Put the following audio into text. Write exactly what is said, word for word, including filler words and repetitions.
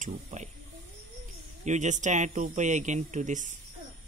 two pi. You just add two pi again to this.